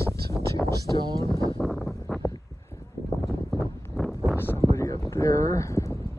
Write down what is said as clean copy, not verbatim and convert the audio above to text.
It's a tombstone. Somebody up there.